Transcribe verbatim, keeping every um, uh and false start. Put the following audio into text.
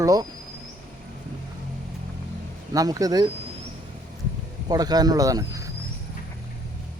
നമുക്കിത് കൊടുക്കാനുള്ളതാണ്.